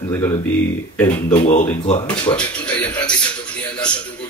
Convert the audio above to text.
Going to be in the welding class. But Tutaj je prati se dok nije naša dugo.